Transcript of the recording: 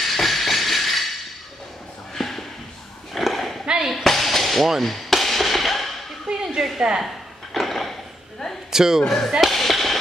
Maddie. 1. You clean and jerk that. Did I? 2. 7.